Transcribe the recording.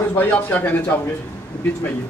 भाई, आप क्या कहना चाहोगे बीच में ये?